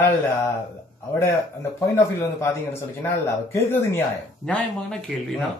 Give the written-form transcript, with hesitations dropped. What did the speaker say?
அவட அந்த point of வியூல வந்து பாத்தீங்கன்னு சொல்லிச்சுன்னா அவர் கேட்கறது நியாயம், நியாயமான கேள்விதான்.